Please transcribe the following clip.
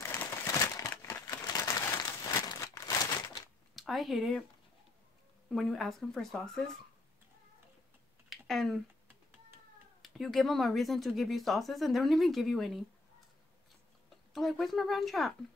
I hate it when you ask them for sauces and you give them a reason to give you sauces and they don't even give you any. I'm like, where's my ranch at?